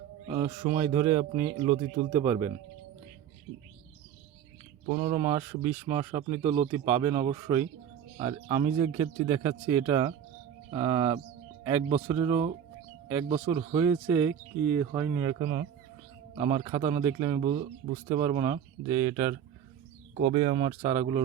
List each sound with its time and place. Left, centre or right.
0.3 s a man's voice: centre
4.9 s a man's voice: centre
13.7 s a man's voice: centre